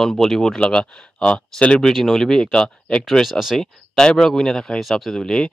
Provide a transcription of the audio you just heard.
Bollywood laga celebrity nohoile bi ekta actress ase. Tai para koina thaka hisab te tu hoile.